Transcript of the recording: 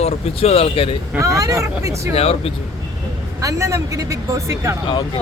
ഉറപ്പിച്ചു അത് ആൾക്കാര്. ആരുറപ്പിച്ചു? ഞാൻ ഉറപ്പിച്ചു. അന്ന് നമുക്കിനി ബിഗ് ബോസിൽ കാണാം. ഓക്കെ.